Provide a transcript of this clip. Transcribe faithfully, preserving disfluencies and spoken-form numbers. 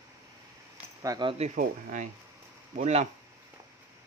Và có túi phụ hai bốn lăm.